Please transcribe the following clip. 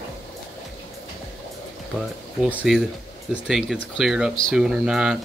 But we'll see if this tank gets cleared up soon or not.